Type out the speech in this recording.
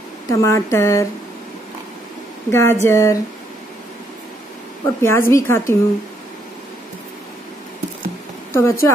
टमाटर, गाजर और प्याज भी खाती हूँ। तो बच्चों।